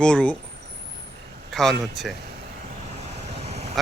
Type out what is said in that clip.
গরু খাওয়ানো হচ্ছে।